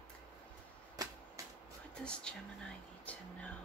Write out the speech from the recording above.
What does Gemini need to know?